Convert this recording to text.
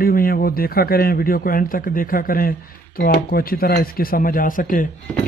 हुई हैं वो देखा करें, वीडियो को एंड तक देखा करें तो आपको अच्छी तरह इसकी समझ आ सके।